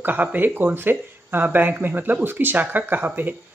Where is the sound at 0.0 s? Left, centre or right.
Right.